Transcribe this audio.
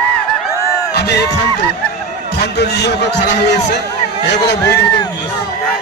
আমি এই খনটো যিসকল খাৰা হৈ আছে, সেইসকলক বহি দিবলৈ অনুৰোধ।